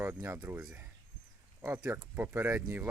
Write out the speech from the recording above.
Дня, друзі. От як попередній.